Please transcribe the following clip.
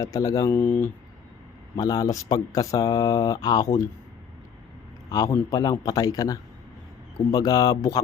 Talagang malalaspag ka sa ahon. Ahon pa lang, patay ka na. Kumbaga bukang.